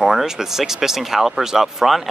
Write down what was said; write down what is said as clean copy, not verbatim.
Corners with 6-piston calipers up front.